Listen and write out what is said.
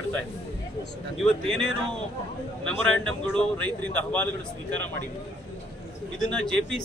ಇವತ್ತೇನೇನು ಮೆಮೊರಾಂಡಮ್ಗಳು ರೈತರಿಂದ ಅಹವಾಲುಗಳು ಸ್ವೀಕಾರ ಮಾಡಿದ್ವಿ, ಇದನ್ನ JP.